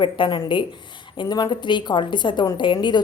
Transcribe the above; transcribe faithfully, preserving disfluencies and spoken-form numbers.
పెట్టానండి. ఇందులో మనకు త్రీ క్వాలిటీస్ అయితే ఉంటాయండి. ఇది.